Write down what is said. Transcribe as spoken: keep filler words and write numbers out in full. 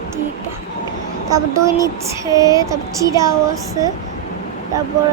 তারপর দই নিচ্ছে, তারপর চিড়াও আছে, তারপর।